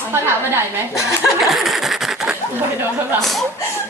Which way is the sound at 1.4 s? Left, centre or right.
Centre.